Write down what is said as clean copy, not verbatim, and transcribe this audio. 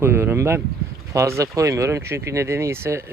Koyuyorum ben. Fazla koymuyorum çünkü nedeni ise.